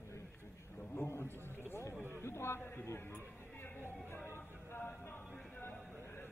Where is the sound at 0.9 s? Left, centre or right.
Left.